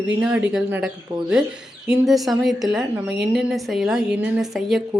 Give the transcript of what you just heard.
வினாடிகள் நடக்க போகுது. இந்த சமயத்தில் நம்ம என்னென்ன செய்யலாம், என்னென்ன செய்யக்கூடாது.